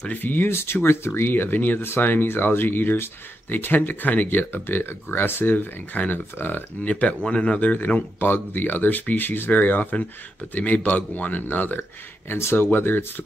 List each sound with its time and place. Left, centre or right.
0.1 s speech: left
0.5 s speech: left
6.8 s speech: left